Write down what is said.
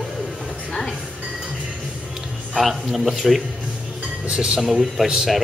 Looks nice. At number 3, this is Summer Wheat by Sarah.